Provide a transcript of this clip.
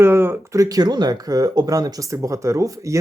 Który kierunek obrany przez tych bohaterów